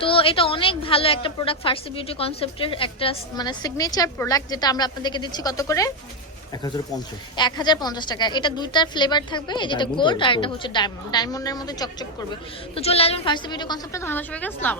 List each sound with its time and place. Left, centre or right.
0.0 s a woman's voice: centre
7.3 s a woman's voice: centre